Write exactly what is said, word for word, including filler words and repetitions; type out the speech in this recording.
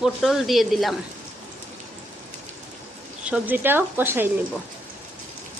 পটল দিয়ে দিলাম। সবজিটাও কষাই নেব।